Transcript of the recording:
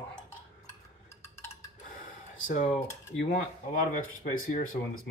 So you want a lot of extra space here, so when this